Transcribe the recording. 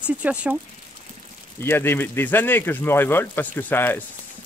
Situation? Il y a des années que je me révolte parce que ça.